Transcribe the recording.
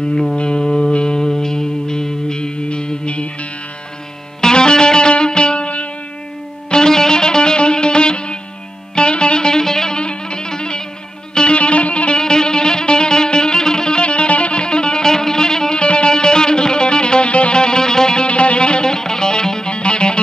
Nur.